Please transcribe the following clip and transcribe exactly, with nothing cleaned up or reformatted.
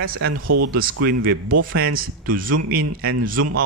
Press and hold the screen with both hands to zoom in and zoom out.